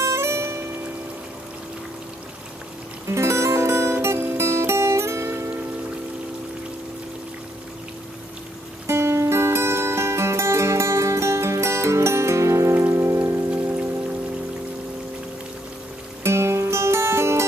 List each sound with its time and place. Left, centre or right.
0.0 s music: right
3.1 s music: right
8.8 s music: right
12.8 s rain: right
13.5 s music: right
16.3 s music: right